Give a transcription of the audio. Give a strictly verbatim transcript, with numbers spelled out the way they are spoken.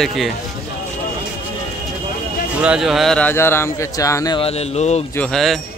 देखिए पूरा जो है राजा राम के चाहने वाले लोग जो है।